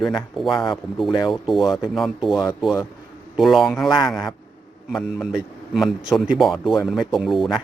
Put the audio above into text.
ด้วยนะ เพราะว่าผมดูแล้วตัว terminal ตัวรองข้างล่างอะครับ มันชนที่บอร์ดด้วยมันไม่ตรงรูนะ